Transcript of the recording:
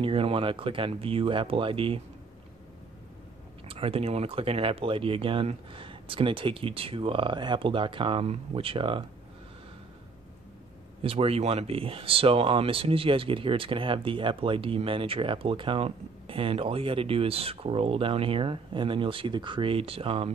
You're going to want to click on View Apple ID. Alright, then you want to click on your Apple ID again. It's going to take you to apple.com, which is where you want to be. So as soon as you guys get here, it's going to have the Apple ID Manage Your Apple account, and all you got to do is scroll down here, and then you'll see the Create